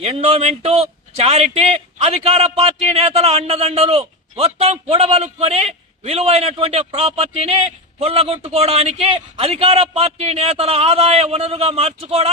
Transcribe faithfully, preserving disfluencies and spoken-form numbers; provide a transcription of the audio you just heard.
Endowment, charity, అధికార party నేతల అండదండలు మొత్తం కూడబలుక్కొని విలువైనటువంటి ప్రాపర్టీని కొల్లగొట్టుకోవడానికి, అధికార పార్టీ నేతల ఆదాయ వనరుగా మార్చుకోవడానికి.